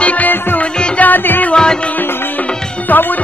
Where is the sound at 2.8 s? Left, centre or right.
Left.